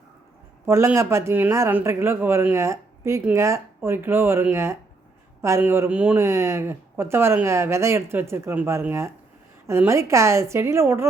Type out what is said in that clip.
புடலங்காய் பார்த்திங்கன்னா 2.5 கிலோவுக்கு வருங்க. பீக்கங்காய் 1 கிலோ வருங்க. பாருங்கள், ஒரு 3 கொத்தவரங்காய் விதை எடுத்து வச்சுருக்குறோம் பாருங்கள். அந்த மாதிரி செடியில் விட்ற.